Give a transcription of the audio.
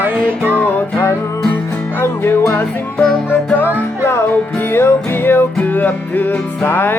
โตทัน ตั้งใจว่าสิเมากระดอกเหล้าเพียวเพียวเกือบถึกสาย